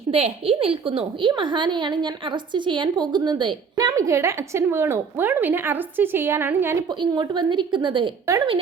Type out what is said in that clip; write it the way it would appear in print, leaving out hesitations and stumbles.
ദേ ഈ നിൽക്കുന്നു, ഈ മഹാനെയാണ് ഞാൻ അറസ്റ്റ് ചെയ്യാൻ പോകുന്നത്. അനാമികയുടെ അച്ഛൻ വേണുവിനെ അറസ്റ്റ് ചെയ്യാനാണ് ഞാനിപ്പോൾ ഇങ്ങോട്ട് വന്നിരിക്കുന്നത്. വേണുവിനെ